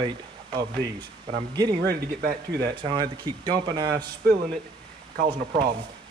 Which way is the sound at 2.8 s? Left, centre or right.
Centre.